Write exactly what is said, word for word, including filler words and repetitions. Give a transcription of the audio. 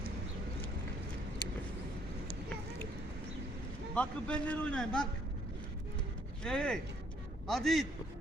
Bakın ben nereye oynayayım bak. Hey. Hadi.